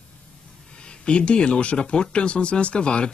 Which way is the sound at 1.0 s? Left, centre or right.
Left.